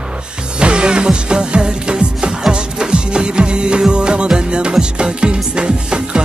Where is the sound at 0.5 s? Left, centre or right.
Right.